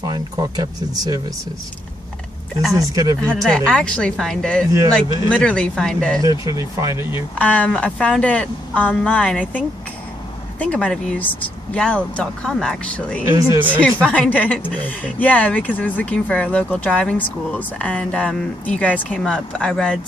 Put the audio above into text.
Find CarCaptain Services? This is going to be How did I actually find it? Yeah, like literally find it. Literally find it. You. I found it online. I think I might have used Yell.com actually to find it. Okay. Yeah, because I was looking for local driving schools, and you guys came up. I read